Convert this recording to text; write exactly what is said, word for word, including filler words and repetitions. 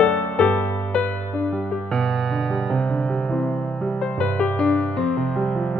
(no speech)